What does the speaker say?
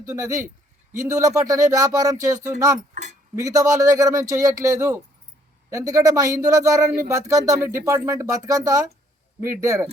హిందువుల పట్లనే వ్యాపారం చేస్తున్నాం, మిగతా వాళ్ళ దగ్గర మేము చేయట్లేదు. ఎందుకంటే మా హిందువుల ద్వారా మీ బతుకంతా, మీ డిపార్ట్మెంట్ బతుకంతా మీ.